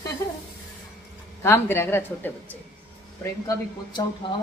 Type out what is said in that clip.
काम करया करा छोटे बच्चे। प्रियंका भी पोछा उठा।